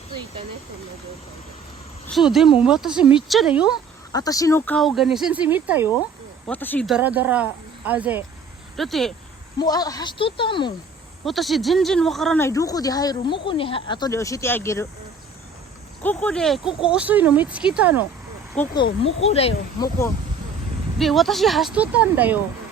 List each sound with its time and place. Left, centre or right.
2.0 s speech: centre
4.1 s speech: centre
6.5 s speech: centre
9.6 s speech: centre
11.3 s speech: centre
16.0 s speech: centre
18.8 s speech: left
21.0 s speech: centre